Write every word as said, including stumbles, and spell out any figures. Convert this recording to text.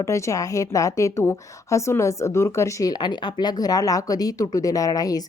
जे आहेत ना ते तू हसूनच दूर करशील आणि आपल्या घराला कधीही तुटू देणार नाहीस.